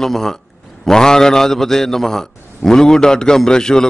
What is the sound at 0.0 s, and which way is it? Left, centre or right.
A man's voice, centre.